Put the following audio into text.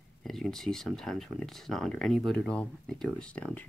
As you can see, sometimes when it's not under any load at all, it goes down to